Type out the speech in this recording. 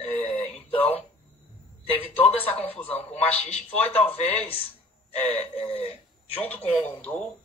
Então, teve toda essa confusão com o maxixe. Foi talvez, junto com o Lundu,